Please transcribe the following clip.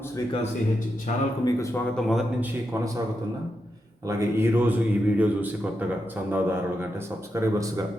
Srikanth CH ఛానల్కు మీకు స్వాగతం. మొదటి నుంచి కొనసాగుతున్న అలాగే ఈరోజు ఈ వీడియో చూసి కొత్తగా చందాదారులుగా అంటే సబ్స్క్రైబర్స్గా